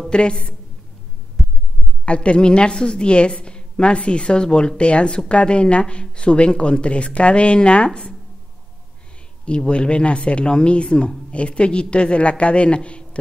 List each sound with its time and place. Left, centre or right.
0.1 s a woman's voice: centre
1.4 s heart sounds: centre
2.0 s speech: left
9.4 s speech: left